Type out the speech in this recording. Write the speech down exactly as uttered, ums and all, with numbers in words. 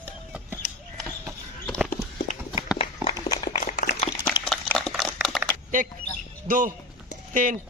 एक, दो, तीन।